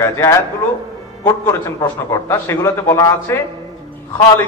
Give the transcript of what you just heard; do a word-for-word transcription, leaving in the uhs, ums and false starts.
যে আয়াতগুলো কোট করেছেন প্রশ্নকর্তা, সেগুলোতে বলা আছে খালিদ।